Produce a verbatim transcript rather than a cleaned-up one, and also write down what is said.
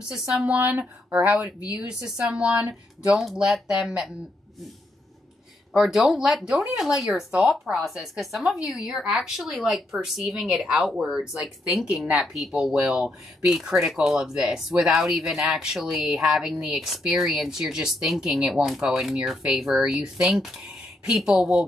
To someone or how it views to someone. Don't let them, or don't let, don't even let your thought process, because some of you, you're actually like perceiving it outwards, like thinking that people will be critical of this without even actually having the experience. You're just thinking it won't go in your favor. You think people will